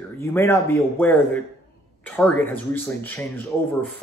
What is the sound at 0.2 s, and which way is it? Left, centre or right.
Speech, centre.